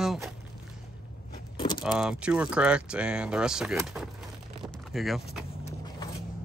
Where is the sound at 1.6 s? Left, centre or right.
Centre.